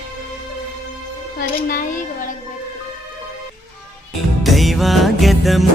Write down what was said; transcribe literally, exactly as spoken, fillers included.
ಹೊರಗೆ ನಾಯಿ, ಒಳಗೆ ಬೆಕ್ಕು. ದೈವ ಗೆದ್ದ.